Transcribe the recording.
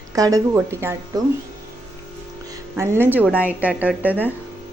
കടുക് പൊട്ടിക്കാൻ ഇട്ടു. നല്ല ചൂടായിട്ടാട്ടോ ഇട്ടത്.